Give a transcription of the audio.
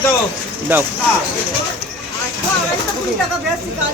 দাও।